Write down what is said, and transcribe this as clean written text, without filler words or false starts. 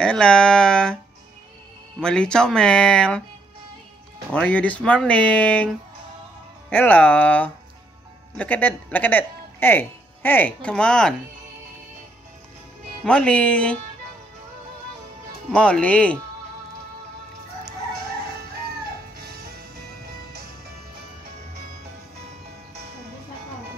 Hello, Molly Comel. How are you this morning? Hello. Look at that, look at that. Hey, hey, come on. Molly. Molly.